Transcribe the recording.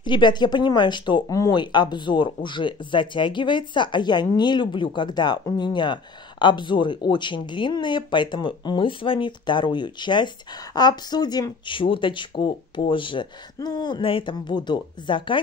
Ребят, я понимаю, что мой обзор уже затягивается, а я не люблю, когда у меня обзоры очень длинные, поэтому мы с вами вторую часть обсудим чуточку позже. Ну, на этом буду заканчивать.